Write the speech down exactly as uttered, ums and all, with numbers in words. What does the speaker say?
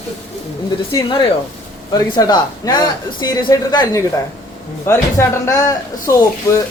എന്തൊരു സീൻ അറിയോ വർഗീസേട്ടാ? ഞാൻ സീരിയസ് ആയിട്ടൊരു കാര്യം ചോദിക്കട്ടെ. വർഗീസേട്ടന്റെ സോപ്പ്.